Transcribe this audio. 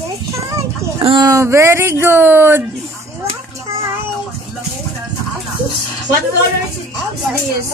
Oh, very good. What color is this?